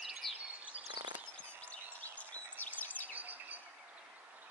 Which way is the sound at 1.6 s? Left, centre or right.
Left.